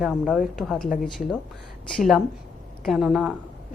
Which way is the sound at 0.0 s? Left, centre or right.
Centre.